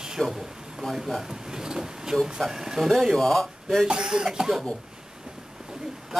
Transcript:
Shovel, like that. So there you are, there's your wooden shovel.